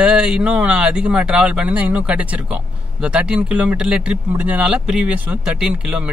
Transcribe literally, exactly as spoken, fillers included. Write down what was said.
இன்னும் நான் அதிகமாக ட்ராவல் பண்ணியிருந்தா இன்னும் கிடச்சிருக்கும். இந்த தேர்ட்டீன் கிலோமீட்டர்லேயே ட்ரிப் முடிஞ்சனால ப்ரீவியஸ் வந்து தேர்ட்டீன் கிலோமீட்டர்.